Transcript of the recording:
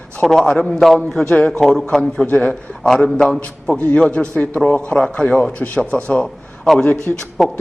서로 아름다운 교제, 거룩한 교제, 아름다운 축복이 이어질 수 있도록 허락하여 주시옵소서. 아버지, 축복.